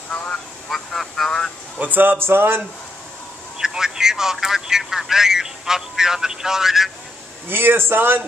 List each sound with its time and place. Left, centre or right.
0.7 s speech: centre
1.8 s speech: right
3.5 s speech: centre
7.4 s speech: right